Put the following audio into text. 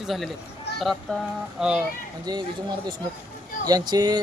झालेले आहेत. तर आत्ता म्हणजे विजयकुमार देशमुख यांचे.